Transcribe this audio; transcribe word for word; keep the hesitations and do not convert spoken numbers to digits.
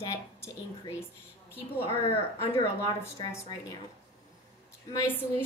Debt to increase. People are under a lot of stress right now. My solution.